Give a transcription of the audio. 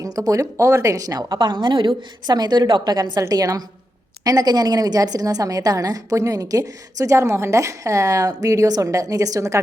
പോലും ഓവർ ടെൻഷനാവും. അപ്പോൾ അങ്ങനെ ഒരു സമയത്ത് ഒരു ഡോക്ടറെ കൺസൾട്ട് ചെയ്യണം എന്നൊക്കെ ഞാനിങ്ങനെ വിചാരിച്ചിരുന്ന സമയത്താണ് പൊന്നു എനിക്ക് സുജാർ മോഹന്റെ വീഡിയോസ് ഉണ്ട്, നീ ജസ്റ്റ് ഒന്ന്.